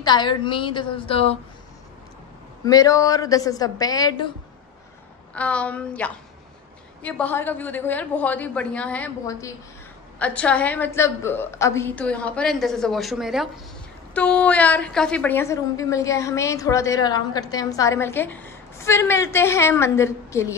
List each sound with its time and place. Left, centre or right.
0.0 s a woman's voice: centre
2.6 s a woman's voice: centre
5.3 s a woman's voice: centre